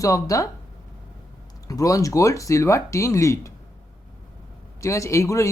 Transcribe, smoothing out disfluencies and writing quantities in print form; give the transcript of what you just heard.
Of the bronze, gold, silver, tin, lead, ঠিক আছে? এইগুলোর।